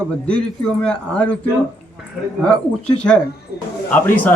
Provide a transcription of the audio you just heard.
બધી ઋતુઓમાં આ ઋતુ ઉચ્ચ છે. આપણી.